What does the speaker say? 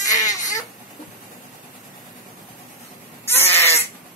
(no speech)